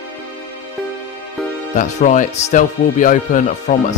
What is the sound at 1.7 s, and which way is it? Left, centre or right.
Speech, left.